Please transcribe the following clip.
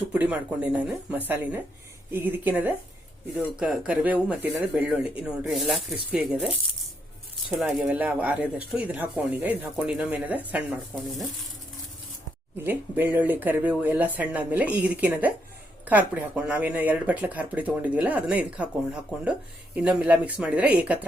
ಪುಡಿ ಮಾಡ್ಕೊಂಡೆ ನಾನು ಮಸಾಲೆನ. ಈಗ ಇದಕ್ಕೇನದ, ಇದು ಕರಿಬೇವು ಮತ್ತೇನದ ಬೆಳ್ಳುಳ್ಳಿ. ನೋಡ್ರಿ, ಎಲ್ಲ ಕ್ರಿಸ್ಪಿ ಆಗ್ಯದ, ಚಲೋ ಆಗ್ಯಾವೆಲ್ಲ ಆರ್ಯದಷ್ಟು. ಇದನ್ನ ಹಾಕೊಂಡು, ಈಗ ಇದನ್ನ ಹಾಕೊಂಡು ಇನ್ನೊಮ್ಮೆ ಏನದ ಸಣ್ಣ ಮಾಡ್ಕೊಂಡು. ಇಲ್ಲಿ ಬೆಳ್ಳುಳ್ಳಿ, ಕರಿಬೇವು ಎಲ್ಲ ಸಣ್ಣ ಆದ್ಮೇಲೆ ಈಗ ಇದಕ್ಕೇನದ ಖಾರ ಪುಡಿ ಹಾಕೊಂಡು, ನಾವೇನೋ 2 ಬಟ್ಲ ಖಾರ ಪುಡಿ ತೊಗೊಂಡಿದ್ವಲ್ಲ, ಅದನ್ನ ಇದಕ್ಕೆ ಹಾಕೊಂಡು ಇನ್ನೊಮ್ಮೆಲ್ಲ ಮಿಕ್ಸ್ ಮಾಡಿದ್ರೆ ಏಕತ್ರ.